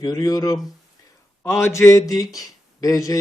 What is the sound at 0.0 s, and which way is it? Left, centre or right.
Speech, left.